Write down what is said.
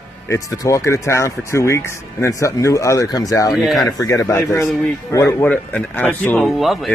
It's the talk of the town for 2 weeks, and then something new other comes out, and you kind of forget about this. Flavor of the week, right? What an absolute But people love it.